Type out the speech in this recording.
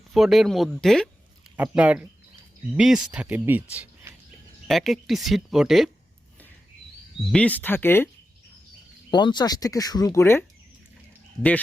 পডের মধ্যে আপনার বীজ থাকে, বীজ এক একটি সিডপডে বীজ থাকে 50 থেকে শুরু করে 150।